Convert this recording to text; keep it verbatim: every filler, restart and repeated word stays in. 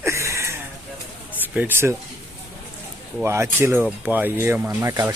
స్పెట్స్, వాచ్లు, అబ్బా ఏమన్నా కలెక్షన్.